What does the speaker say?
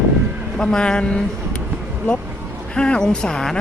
ประมาณ-5 องศานะ